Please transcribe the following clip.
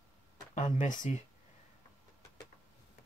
And Messi.